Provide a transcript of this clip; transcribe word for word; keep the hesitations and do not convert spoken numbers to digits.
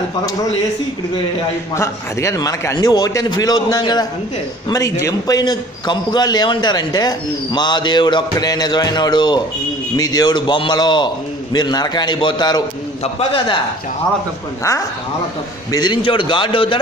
పదకొండు రోజులు వేసి ఇక్కడికి అది కాదు, మనకి అన్ని ఒకటని ఫీల్ అవుతున్నాం కదా. అంతే. మరి జంప్ అయిన కంపుగాళ్ళు ఏమంటారంటే, మా దేవుడు ఒక్కడే నిజమైనోడు, మీ దేవుడు బొమ్మలో, మీరు నరకానికి పోతారు. తప్ప కదా? చాలా తప్పు అండి, చాలా తప్పు. బెదిరించేవాడు గాడ్ అవుతాడు.